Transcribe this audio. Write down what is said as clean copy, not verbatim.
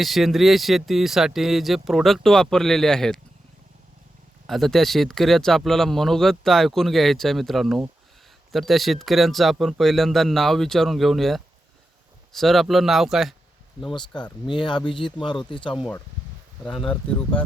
सेंद्रिय शेतीसाठी जे प्रोडक्ट वापरलेले आहेत, आता त्या शेतकऱ्याचं आपल्याला मनोगत ऐकून घ्यायचं आहे मित्रांनो. तर त्या शेतकऱ्यांचं आपण पहिल्यांदा नाव विचारून घेऊन या. सर, आपलं नाव काय? नमस्कार, मी अभिजित मारुती चांबोड, राहणार तिरुका.